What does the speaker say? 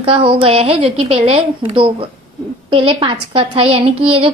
का हो गया है, जो कि पहले 5 का था, यानी कि ये जो।